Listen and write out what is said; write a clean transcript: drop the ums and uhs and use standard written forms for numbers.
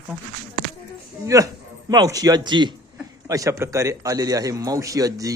मावशी आजी अशा प्रकारे आलेली आहे मावशी आजी.